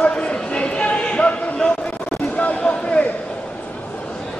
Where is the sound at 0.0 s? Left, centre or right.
Left.